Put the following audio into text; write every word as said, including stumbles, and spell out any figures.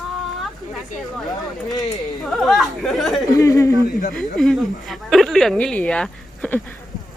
คือนักเรียนลอยโล อึดเหลืองนี่เหลีย